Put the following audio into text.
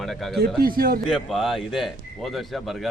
ಮಾಡೋಕ್ಕಾಗಲ್ಲ. KPC ಅವ್ರು- ಇದೆಯಪ್ಪ, ಇದೆ. ಹೋದ ವರ್ಷ ಬರಗಾಲ.